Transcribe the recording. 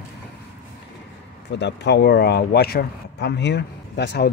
For the power washer pump here. That's how